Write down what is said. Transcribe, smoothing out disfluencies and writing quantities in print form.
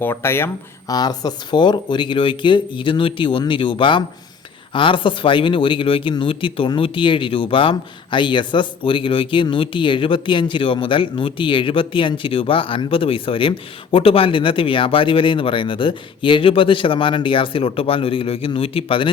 Kottayam. RSS 4 ഒരു കിലോയ്ക്ക് 201 രൂപ. RSS 5-ന് ഒരു കിലോയ്ക്ക് 197 രൂപ. ISS ഒരു കിലോയ്ക്ക് 175 രൂപ മുതൽ 175 രൂപ 50 പൈസ വരെയും. ഒട്ടുപാലിന്റെ ഇന്നത്തെ വ്യാപാരി വിലയെന്ന് പറയുന്നത് 70% DRCയിൽ ഒട്ടുപാലിന് ഒരു കിലോയ്ക്ക് 115.